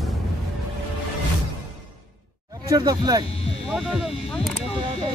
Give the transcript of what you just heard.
Capture the flag.